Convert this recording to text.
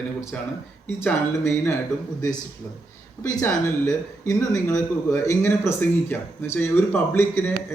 കുറിച്ചാണ് ഈ ചാനൽ മെയിനായിട്ടും ഉദ്ദേശിച്ചിട്ടുള്ളത്. അപ്പോൾ ഈ ചാനലിൽ ഇന്ന് നിങ്ങൾ എങ്ങനെ പ്രസംഗിക്കാം എന്ന് വെച്ചാൽ ഒരു പബ്ലിക്കിനെ